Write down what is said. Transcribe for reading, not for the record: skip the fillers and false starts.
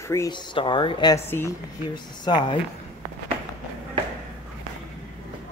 Freestar SE. Here's the side.